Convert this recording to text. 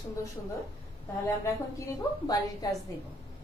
সুন্দর সুন্দর। তাহলে আমরা এখন কি নিব? বাড়ির কাজ নিব।